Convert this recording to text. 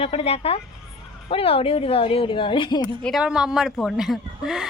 করে দেখা। ওরে বাবা, ওরে বাবা, ওরে বাবা, এটা আমার মাম্মার ফোন।